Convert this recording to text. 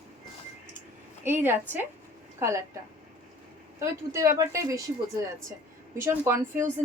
এই যাচ্ছে কালারটা, তবে তুতে ব্যাপারটাই বেশি বোঝা যাচ্ছে, ভীষণ কনফিউজিং।